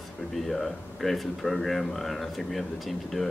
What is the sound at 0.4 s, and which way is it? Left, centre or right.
Speech, centre.